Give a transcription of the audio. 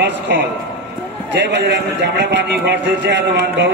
First call Jai Bajrang Jamdapani versus Jai Hanuman.